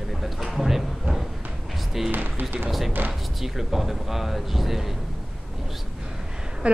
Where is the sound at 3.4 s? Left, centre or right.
Centre.